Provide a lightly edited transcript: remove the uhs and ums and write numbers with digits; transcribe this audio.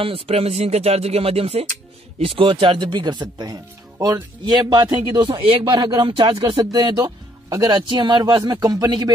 हम spray machine के charger के माध्यम से इसको चार्ज भी कर सकते हैं। और ये बात है कि दोस्तों एक बार अगर हम चार्ज कर सकते हैं तो अगर अच्छी हमारे पास में कंपनी की।